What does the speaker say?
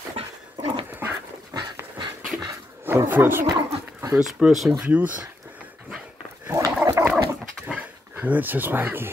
Some first person views. Goed zo, Spikey.